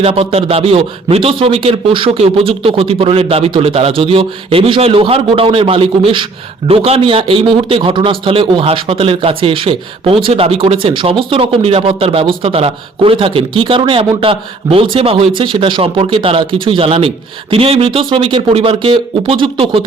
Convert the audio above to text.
নিরাপত্তার দাবি ও মৃত শ্রমিকের পোষ্যকে উপযুক্ত ক্ষতিপূরণের দাবি তোলে তারা। যদিও এ বিষয়ে লোহার গোডাউনের মালিক উমেশ ডোকানিয়া এই মুহূর্তে ঘটনাস্থলে ও হাসপাতালের কাছে এসে পৌঁছে দাবি করেছেন সমস্ত রকম নিরাপত্তার ব্যবস্থা তারা করে থাকেন। কী কারণে এমনটা বলছে বা হয়েছে সেটা সম্পর্কে তারা কিছুই জানা নেই। তিনি ওই মৃত শ্রমিকের পরিবারকে উপযুক্ত ক্ষতি